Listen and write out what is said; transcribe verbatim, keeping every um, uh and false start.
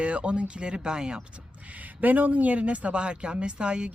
Onunkileri ben yaptım. Ben onun yerine sabah erken mesaiye.